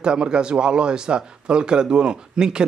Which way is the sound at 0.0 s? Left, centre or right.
Right.